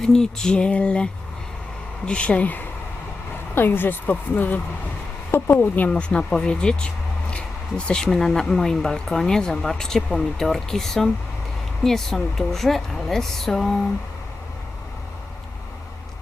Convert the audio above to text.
W niedzielę. Dzisiaj no już jest popołudnie, można powiedzieć. Jesteśmy na moim balkonie. Zobaczcie, pomidorki są. Nie są duże, ale są.